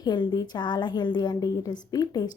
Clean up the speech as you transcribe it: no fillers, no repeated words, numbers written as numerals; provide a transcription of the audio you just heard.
Healthy, చాలా healthy అండి ఈ రెసిపీ. టేస్ట్.